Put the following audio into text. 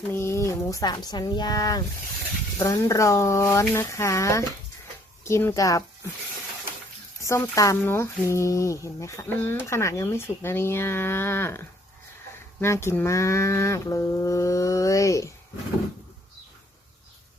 นี่หมูสามชั้นย่าง ร้อนๆนะคะ กินกับ ส้มตำเนาะนี่เห็นไหมคะขนาดยังไม่สุกนะเนี่ย น่ากินมากเลย